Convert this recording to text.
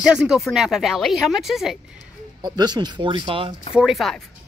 Doesn't go for Napa Valley. How much is it? This one's 45. 45.